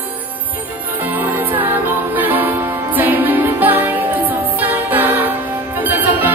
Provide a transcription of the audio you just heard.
เธอมองมาใจมันไม่ไปจนสบสายตา